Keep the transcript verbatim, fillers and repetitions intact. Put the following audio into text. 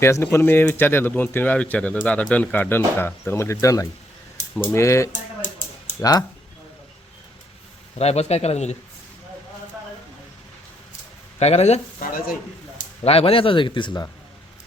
त्यासनी पण मी विचारलेलं, दोन तीन वेळा विचारलेलं, दादा डन का, डन का? तर म्हणजे डन आहे. मग मी हा रायबाच काय करायचं, म्हणजे काय करायचं? रायबा न्यायचाच आहे की तिसला.